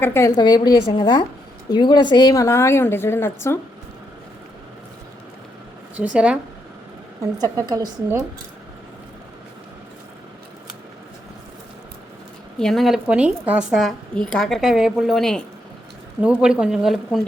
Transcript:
కాకరకాయలతో వేపుడు చేసాం కదా, ఇవి కూడా సేమ్ అలాగే ఉంటాయి చూడండి అచ్చం. చూసారా ఎంత చక్కగా కలుస్తుందో. ఈ అన్నం కలుపుకొని కాస్త ఈ కాకరకాయ వేపుడులోనే నువ్వు పొడి కొంచెం కలుపుకుంటే.